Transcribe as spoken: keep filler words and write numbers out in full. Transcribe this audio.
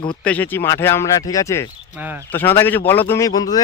ঘুরতে এসেছি মাঠে আমরা, ঠিক আছে? হ্যাঁ। তো সোনাদা, কিছু বলো তুমি বন্ধুদের।